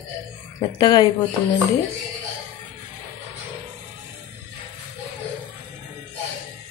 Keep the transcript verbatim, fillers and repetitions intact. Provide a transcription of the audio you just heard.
మెత్తగా అయిపోతుందండి.